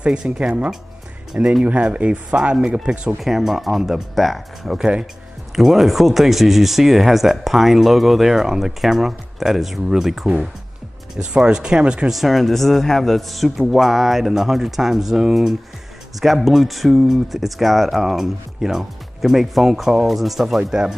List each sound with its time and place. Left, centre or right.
0.0 s speech: centre
1.6 s speech: centre
3.2 s speech: centre
11.3 s speech: centre
12.1 s speech: centre